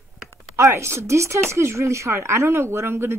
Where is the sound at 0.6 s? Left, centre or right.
Right.